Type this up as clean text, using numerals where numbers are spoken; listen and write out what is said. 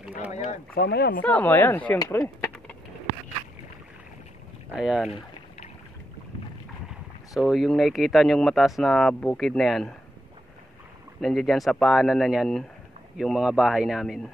Sama yan. Sama yan, siyempre. Ayan. So yung nakikita nyong mataas na bukid na yan, nandiyan dyan sa paanan na yan yung mga bahay namin.